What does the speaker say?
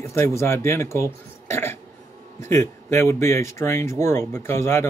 If they was identical, that would be a strange world, because I